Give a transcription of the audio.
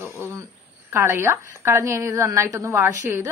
കളയുക. കളഞ്ഞു കഴിഞ്ഞാൽ ഇത് നന്നായിട്ടൊന്ന് വാഷ് ചെയ്ത്.